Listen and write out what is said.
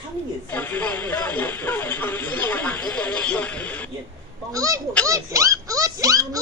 他们也曾经在那家连锁餐厅里面有各种各样的用餐体验，包括他们说虾。